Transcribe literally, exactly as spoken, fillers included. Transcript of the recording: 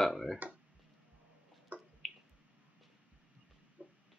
That way.